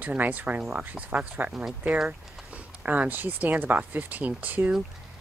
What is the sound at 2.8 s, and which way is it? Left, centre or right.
Speech, right.